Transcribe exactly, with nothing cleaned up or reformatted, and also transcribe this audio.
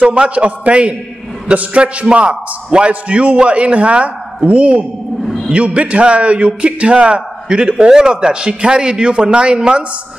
So much of pain, the stretch marks, whilst you were in her womb. You bit her, you kicked her, you did all of that. She carried you for nine months.